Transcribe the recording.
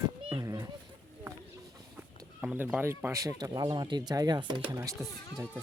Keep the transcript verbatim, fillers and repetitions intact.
আমাদের বাড়ির পাশে একটা লাল মাটির জায়গা আছে, এখানে আসতেছে যাইতেছে।